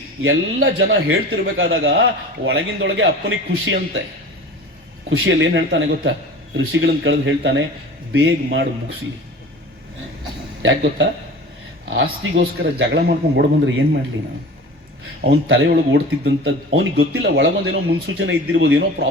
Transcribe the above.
ಎಲ್ಲ ಜನ ಹೇಳ್ತಿರ್ಬೇಕಾದಾಗ ಒಳಗಿಂದೊಳಗೆ ಅಪ್ಪನಿಗೆ ಖುಷಿ ಅಂತೆ. ಖುಷಿಯಲ್ಲಿ ಏನ್ ಹೇಳ್ತಾನೆ ಗೊತ್ತಾ? ಋಷಿಗಳನ್ನ ಕಳೆದು ಹೇಳ್ತಾನೆ, ಬೇಗ ಮಾಡಿ ಮುಗಿಸಿ. ಯಾಕೆ ಗೊತ್ತಾ? ಆಸ್ತಿಗೋಸ್ಕರ ಜಗಳ ಮಾಡ್ಕೊಂಡು ಓಡ್ ಬಂದ್ರೆ ಏನ್ ಮಾಡ್ಲಿ ನಾನು? ಅವನ ತಲೆಯೊಳಗೆ ಓಡ್ತಿದ್ದಂಥ, ಅವನಿಗೆ ಗೊತ್ತಿಲ್ಲ, ಒಳಗೊಂದೇನೋ ಮುನ್ಸೂಚನೆ ಇದ್ದಿರ್ಬೋದು, ಏನೋ.